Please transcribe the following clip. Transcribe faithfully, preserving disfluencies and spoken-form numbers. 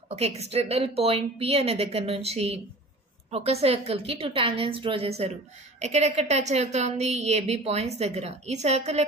ఒక external point P అనే దగ్గర నుంచి ఒక సర్కిల్కి two tangents draw చేశారు. ఎక్కడెక్కడ టచ్ అవుతుంది? ఏబి పాయింట్స్ దగ్గర. ఈ సర్కిల్.